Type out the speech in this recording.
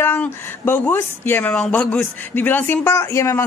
Bagus, ya memang bagus. Dibilang simple, ya memang.